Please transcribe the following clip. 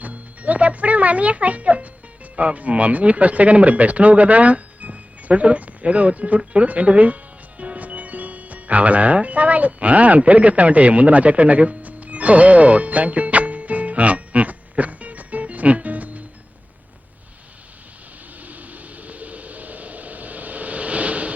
నీకెప్పుడు mummy first. Mummy ఫస్టే కానీ మరి బెస్ట్ నువ్వు కదా. చూడు చూడు, ఏదో వచ్చింది చూడు చూడు, ఏంటిది? కావాలా? కావాలి. తేలికేస్తామంటే ముందు నా చాక్లెట్ నాకు. ఓహో, thank you. తీసుకో.